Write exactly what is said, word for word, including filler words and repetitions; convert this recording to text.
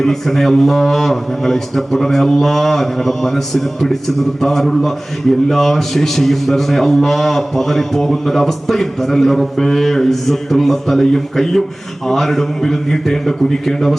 സ്വീകരിക്കണേ അല്ലാ, ഞങ്ങളെ ഇഷ്ടപ്പെടണേ അല്ലാ, ഞങ്ങളുടെ മനസ്സിനെ പിടിച്ചു നിർത്താനുള്ള എല്ലാ ശേഷിയും തരണേ അല്ലാ. പതറിപ്പോകുന്നൊരവസ്ഥയും തരല്ല റബ്ബേ. ഇസ്സത്തുള്ള തലയും കയ്യും ആരുടെ മുമ്പിലും നീട്ടേണ്ട കുനിക്കേണ്ട അവസ്ഥ.